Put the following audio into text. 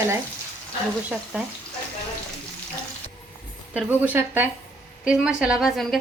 बघू शकताय. तर बघू शकताय, तेच मसाला भाजून.